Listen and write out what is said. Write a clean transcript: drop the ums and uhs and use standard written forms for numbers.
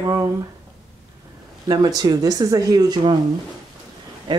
Room number 2. This is a huge room.